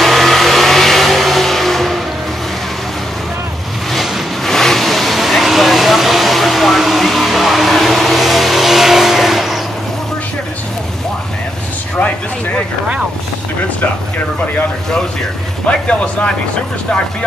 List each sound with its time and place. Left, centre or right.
0.0 s vehicle: centre
3.9 s vehicle: centre
15.6 s vehicle: centre